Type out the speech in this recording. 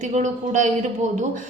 ವ್ಯಕ್ತಿಗಳು ಕೂಡ ಇರ್ಬೋದು.